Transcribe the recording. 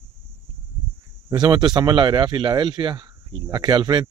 En este momento estamos en la vereda Filadelfia. Aquí al frente.